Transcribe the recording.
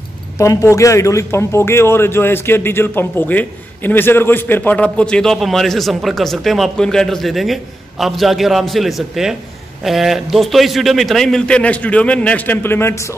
Pump हो गया, hydraulic pump हो गए और जो है इसके डीजल पंप हो गए। इनमें से अगर कोई स्पेयर पार्ट आपको चाहिए तो आप हमारे से संपर्क कर सकते हैं, हम आपको इनका एड्रेस दे देंगे, आप जाके आराम से ले सकते हैं। दोस्तों इस वीडियो में इतना ही, मिलते हैं नेक्स्ट वीडियो में नेक्स्ट इम्प्लीमेंट्स।